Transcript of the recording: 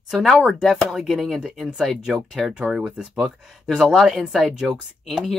So now we're definitely getting into inside joke territory with this book. There's a lot of inside jokes in here.